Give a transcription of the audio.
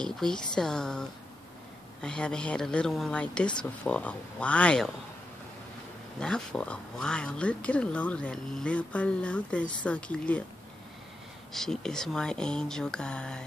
8 weeks old. I haven't had a little one like this one for a while. Not for a while. Look, get a load of that lip. I love that sucky lip. She is my angel, guys.